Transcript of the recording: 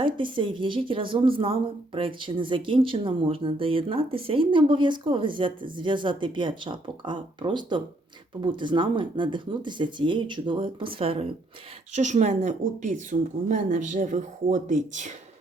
І в'яжіть разом з нами. Проєкт ще не закінчено, можна доєднатися і не обов'язково зв'язати 5 шапок, а просто побути з нами, надихнутися цією чудовою атмосферою. Що ж в мене у підсумку? В мене вже виходить.